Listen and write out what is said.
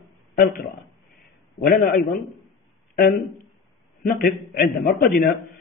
القراءة. ولنا أيضا أن نقف عند مرقدنا.